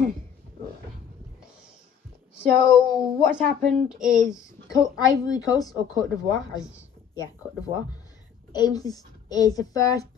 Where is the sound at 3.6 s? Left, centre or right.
Centre.